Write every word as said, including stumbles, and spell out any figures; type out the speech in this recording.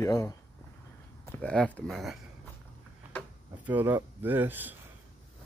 Y'all the aftermath. I filled up this.